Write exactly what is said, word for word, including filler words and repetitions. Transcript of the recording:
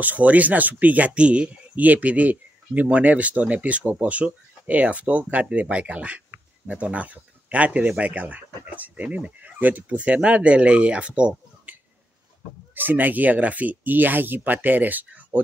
Χωρίς να σου πει γιατί ή επειδή μνημονεύεις τον επίσκοπό σου, ε, αυτό κάτι δεν πάει καλά με τον άνθρωπο. Κάτι δεν πάει καλά. Έτσι δεν είναι; Διότι πουθενά δεν λέει αυτό στην Αγία Γραφή οι Άγιοι Πατέρες.